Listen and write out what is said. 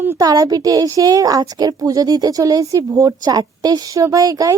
তারাপীঠে এসে আজকের পুজো দিতে চলে এসেছি ভোর 4টের সময় গাইস।